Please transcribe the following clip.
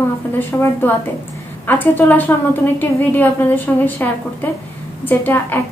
আপনাদের সবার দোয়াতে। আজকে চলে আসলাম নতুন একটি ভিডিও আপনাদের সঙ্গে শেয়ার করতে, যেটা।